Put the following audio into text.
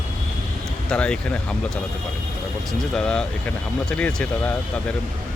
তারা এখানে হামলা চালাতে পারে। তারা বলছেন যে তারা এখানে হামলা চালিয়েছে, তারা তাদের